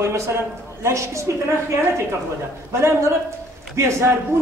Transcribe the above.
مەسەلەن لای شکسپیر تەنها خیانەتێکە ڕووەدا، بەلای من دەڵێ بێزاربوون.